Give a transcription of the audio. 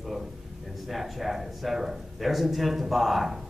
Facebook and Snapchat, etc. There's intent to buy.